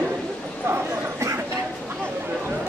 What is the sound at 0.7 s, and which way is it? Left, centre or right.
Bow-wow, right.